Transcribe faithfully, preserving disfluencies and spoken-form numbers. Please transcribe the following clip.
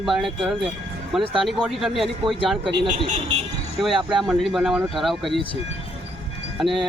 બારણે કર્યો છે. મને સ્થાનિક ઓડિટરને એની કોઈ જાણ કરી નથી કે ભાઈ, આપણે આ મંડળી બનાવવાનો ઠરાવ કરીએ છીએ અને.